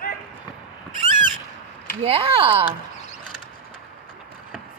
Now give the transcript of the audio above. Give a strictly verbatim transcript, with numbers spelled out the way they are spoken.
Yeah.